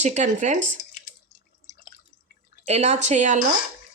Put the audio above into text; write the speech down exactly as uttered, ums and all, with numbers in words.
Chicken friends ఎలా చేయాలో.